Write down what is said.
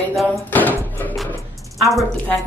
Though, I ripped the package.